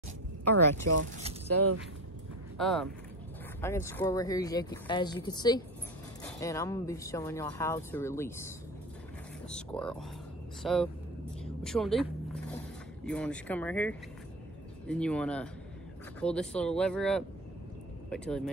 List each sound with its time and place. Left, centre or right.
0.8 s speech: right
2.5 s speech: centre
13.0 s speech: centre